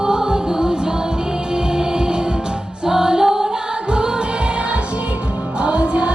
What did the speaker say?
দুজনে। চলো না ঘুরে আসি।